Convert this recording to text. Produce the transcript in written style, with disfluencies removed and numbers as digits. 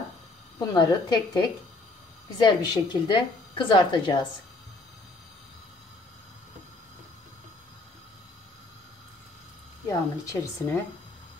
Bunları tek tek güzel bir şekilde kızartacağız. Yağımın içerisine.